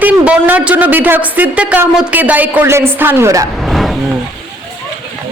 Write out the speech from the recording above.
বন্যার জন্য বিধায়ক সিদ্দিক আহমদকে দায়ী করলেন স্থানীয়রা।